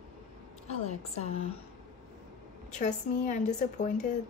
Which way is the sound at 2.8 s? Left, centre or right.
Left.